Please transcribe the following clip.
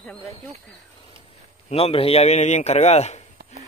No, hombre, ya viene bien cargada.